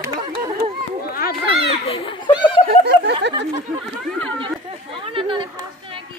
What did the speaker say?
হাত ভাঙছে।